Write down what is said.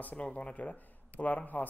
Hasili olduğuna görə bunların hasili.